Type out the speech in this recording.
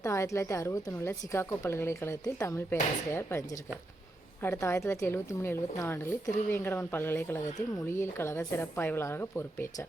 1961 Chicago பல்கலைக்கழகத்தில் தமிழ் பேராசிரியர் பயின்றிருக்கார். அடுத்து 1973-74 ஆண்டுகளில் திருவேங்கடவன் பல்கலைக்கழகத்தில் மொழியியல் கழக சிறப்பாய்வாளராக பொறுப்பேற்றார்.